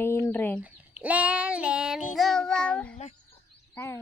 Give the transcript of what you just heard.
Rain rain. Rain, rain, go away.